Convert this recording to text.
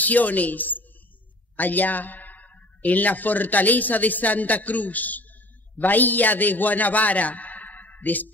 Allá, en la fortaleza de Santa Cruz, Bahía de Guanabara.